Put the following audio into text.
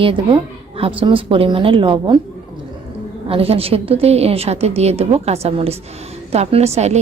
দিয়ে দেবো হাফ চামচ পরিমাণে লবণ। আর এখানে সেদ্ধতেই সাথে দিয়ে দেবো কাঁচামরিচ। তো আপনারা চাইলে